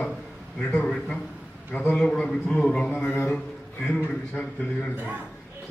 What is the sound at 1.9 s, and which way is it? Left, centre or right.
Speech, centre.